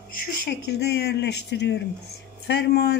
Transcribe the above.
Şu şekilde yerleştiriyorum. Fermuar.